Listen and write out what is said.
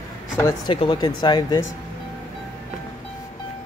So let's take a look inside of this.